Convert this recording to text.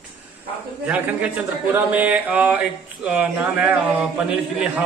झारखंड के चंद्रपुरा में एक नाम है पनीर चिल्ली।